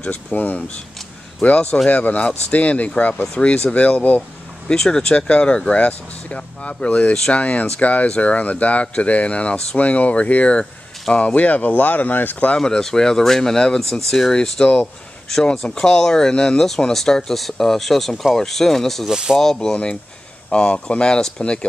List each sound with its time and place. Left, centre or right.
0.0 s speech: left
0.6 s speech: left
1.9 s speech: left
12.5 s speech: centre
14.3 s speech: centre
19.0 s speech: centre
19.3 s speech: centre